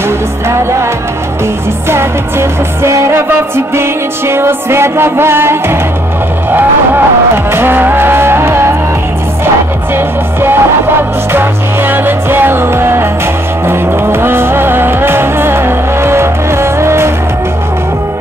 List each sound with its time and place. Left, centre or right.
0.5 s music: right
1.9 s music: right
7.5 s music: right
9.9 s music: right